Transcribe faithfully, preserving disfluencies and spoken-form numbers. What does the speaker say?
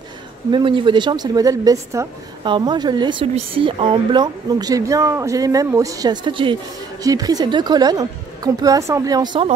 Même au niveau des jambes, c'est le modèle Besta. Alors moi je l'ai celui-ci en blanc, donc j'ai bien, j'ai les mêmes moi aussi. En fait j'ai, j'ai pris ces deux colonnes qu'on peut assembler ensemble.